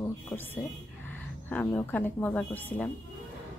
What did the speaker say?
করছে, আমিও খানিক মজা করছিলাম।